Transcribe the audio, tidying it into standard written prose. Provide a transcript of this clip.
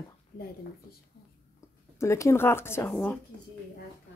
لا، هذا ما فيش. ولكن غارق حتى هو. كيجي هكا.